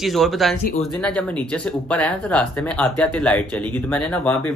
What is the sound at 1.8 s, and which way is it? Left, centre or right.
Speech, centre.